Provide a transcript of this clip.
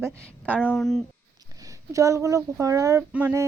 কারণ জলগুলো ভরার মানে।